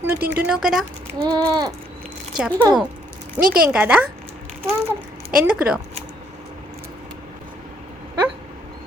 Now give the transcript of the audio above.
నువ్వు తింటున్నావు కదా, చెప్పు, నీకేం కదా? ఎందుకు రో?